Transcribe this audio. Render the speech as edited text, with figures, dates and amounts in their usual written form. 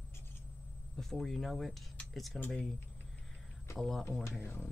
Before you know it, it's going to be a lot more hair on.